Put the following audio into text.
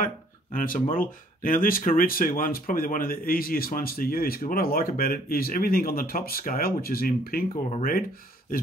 And it's a model. Now this Koritsu one's probably one of the easiest ones to use, because what I like about it is everything on the top scale, which is in pink or red, is